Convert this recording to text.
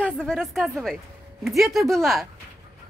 Рассказывай, рассказывай. Где ты была?